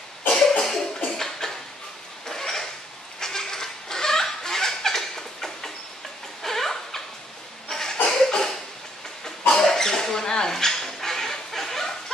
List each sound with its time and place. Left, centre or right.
0.3 s cough: centre
2.2 s a sound: centre
7.6 s cough: centre
9.5 s dog: centre